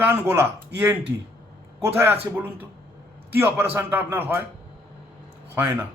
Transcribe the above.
কান গোলা ENT কোথায় আছে বলুন তো? কি অপারেশনটা আপনার হয়? হয় না।